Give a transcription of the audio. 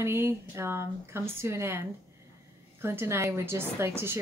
Comes to an end, Clint and I would just like to share.